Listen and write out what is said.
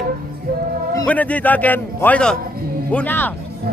Können die da gern heute? Und? Ja.